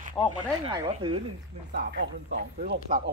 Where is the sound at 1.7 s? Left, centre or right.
Right.